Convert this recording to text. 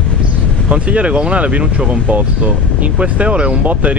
Consigliere comunale Pinuccio Composto, in queste ore un botta e